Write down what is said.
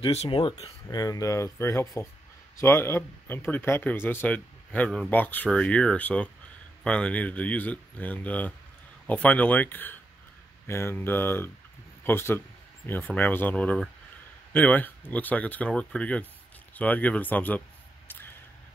Do some work, and very helpful. So I'm pretty happy with this. I had it in a box for a year or so. Finally needed to use it, and I'll find a link and post it, you know, from Amazon or whatever. Anyway, it looks like it's going to work pretty good. So I'd give it a thumbs up.